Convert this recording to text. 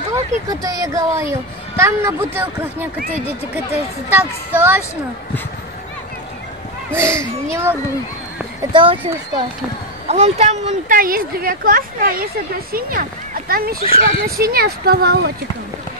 Горки, которые я говорил, там на бутылках некоторые дети катаются. Так страшно. Не могу. Это очень страшно. А вон там есть две классные, а есть одна синяя, а там есть еще одна синяя с поворотиком.